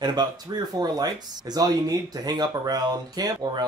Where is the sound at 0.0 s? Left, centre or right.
Right.